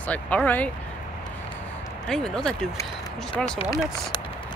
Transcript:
It's like, all right. I didn't even know that dude. He just brought us some walnuts.